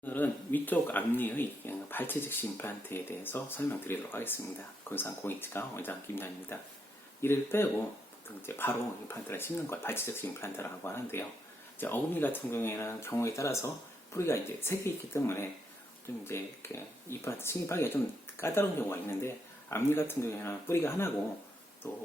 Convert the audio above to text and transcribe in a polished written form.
오늘은 위쪽 앞니의 발치 즉시 임플란트에 대해서 설명드리도록 하겠습니다. 군산 공익치과 원장 김현입니다. 이를 빼고 보통 이제 바로 임플란트를 심는 걸 발치 즉시 임플란트라고 하는데요. 이제 어금니 같은 경우에는 경우에 따라서 뿌리가 이제 3개 있기 때문에 좀 이제 임플란트 식립하기가 좀 까다로운 경우가 있는데, 앞니 같은 경우에는 뿌리가 하나고 또